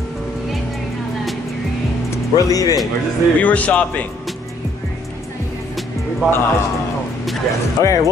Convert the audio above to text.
You guys are not allowed in here, right? We're leaving. We're just leaving. We were shopping. We bought an ice cream cone. Yeah. Okay.